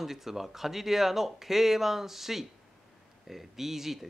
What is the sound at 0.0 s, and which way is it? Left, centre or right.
Speech, centre.